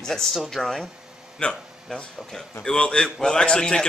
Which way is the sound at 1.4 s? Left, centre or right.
Left.